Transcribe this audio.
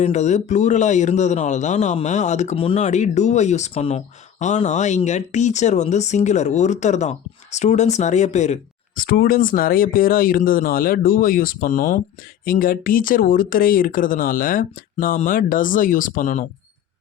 அப்படின்றது ப்ளூரலாக இருந்ததுனால தான் நாம் அதுக்கு முன்னாடி டூவை யூஸ் பண்ணோம். ஆனால் இங்கே டீச்சர் வந்து சிங்குலர், ஒருத்தர் தான். ஸ்டூடெண்ட்ஸ் நிறைய பேர். ஸ்டூடெண்ட்ஸ் நிறைய பேராக இருந்ததுனால டூவை யூஸ் பண்ணோம். இங்கே டீச்சர் ஒருத்தரே இருக்கிறதுனால நாம் டஸ்ஸை யூஸ் பண்ணணும்.